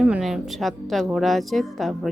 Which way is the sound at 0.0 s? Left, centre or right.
Centre.